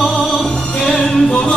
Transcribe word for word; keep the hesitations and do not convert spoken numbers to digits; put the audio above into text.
Que el dolor.